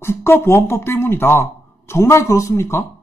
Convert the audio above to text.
국가보안법 때문이다. 정말 그렇습니까?